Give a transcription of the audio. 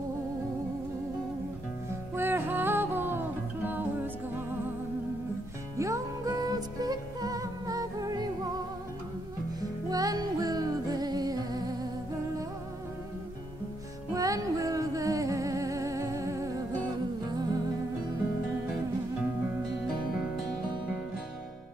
Where have all the flowers gone? Young girls pick them, every one. When will they ever learn? When will they ever learn?